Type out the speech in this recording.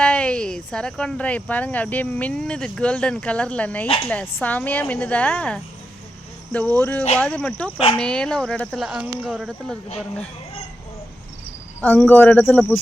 சரக்கொன்றை பாருங்க, அப்படியே மின்னுது கோல்டன் கலர்ல நைட்ல சாமியா மின்னுதா. இந்த ஒரு வாது மட்டும் அப்புறம் மேலே ஒரு இடத்துல, அங்கே ஒரு இடத்துல இருக்கு பாருங்க, அங்கே ஒரு இடத்துல.